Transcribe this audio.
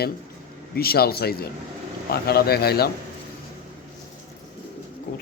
বিশাল সাইজের পাখাটা দেখাইলাম।